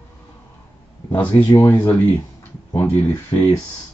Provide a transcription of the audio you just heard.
Nas regiões ali onde ele fez